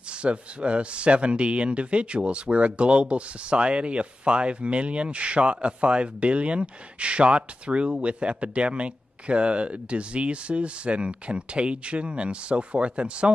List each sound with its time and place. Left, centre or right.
0.2 s speech: right